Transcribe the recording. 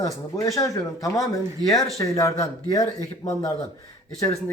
Aslında bu eşanjörün tamamen diğer şeylerden, diğer ekipmanlardan içerisinde.